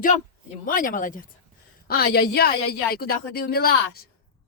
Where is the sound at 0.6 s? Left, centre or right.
Left.